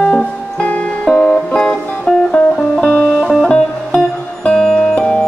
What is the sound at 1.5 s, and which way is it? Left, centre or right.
Music, centre.